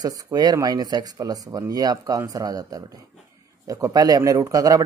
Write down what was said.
Square minus x plus 1, ये आपका answer आ जाता है बेटे। देखो पहले हमने रूट का करा।